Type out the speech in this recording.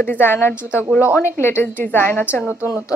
Designer জুতাগুলো অনেক latest design আছে, নতুন নতুন।